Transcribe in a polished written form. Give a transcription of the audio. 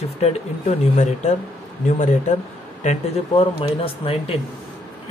Shifted into numerator 10 to the power minus 19.